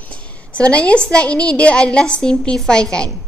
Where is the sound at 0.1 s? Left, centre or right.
Left.